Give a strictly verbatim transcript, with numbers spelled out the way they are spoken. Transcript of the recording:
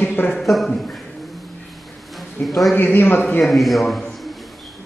Престъпник. И той ги взима тия милиони.